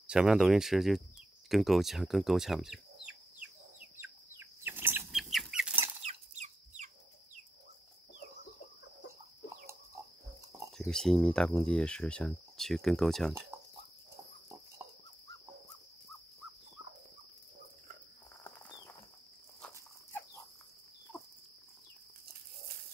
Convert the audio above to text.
抢不上东西吃，就跟狗抢，跟狗抢去。这个新移民大公鸡也是想去跟狗抢去。